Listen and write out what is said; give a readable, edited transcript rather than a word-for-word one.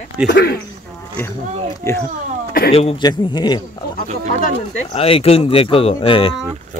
예. 예. 여국장님. 아까 받았는데? 아이, 그건 내 거고. 예.